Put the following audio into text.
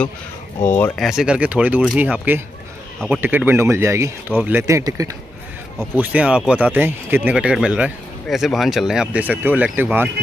और ऐसे करके थोड़ी दूर ही आपको टिकट विंडो मिल जाएगी। तो अब लेते हैं टिकट और पूछते हैं, आपको बताते हैं कितने का टिकट मिल रहा है। ऐसे वाहन चल रहे हैं, आप देख सकते हो, इलेक्ट्रिक वाहन।